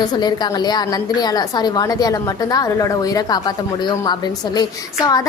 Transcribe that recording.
சொல்லியிருக்காங்க இல்லையா, நந்தினியால் சாரி வானதியால் மட்டும்தான் அருளோட உயிரை காப்பாற்ற முடியும் அப்படின்னு சொல்லி. ஸோ அதை